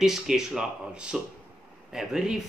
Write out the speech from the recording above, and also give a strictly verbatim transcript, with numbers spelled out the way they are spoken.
This case law also. A very